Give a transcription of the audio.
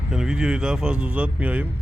Yani videoyu daha fazla uzatmayayım.